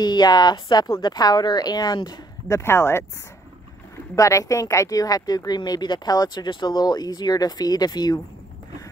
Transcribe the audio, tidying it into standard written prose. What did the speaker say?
The powder and the pellets. But I think I do have to agree, maybe the pellets are just a little easier to feed if you